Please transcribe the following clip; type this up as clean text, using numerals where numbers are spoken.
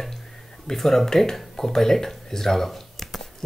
Before update, Copilot is Raghav.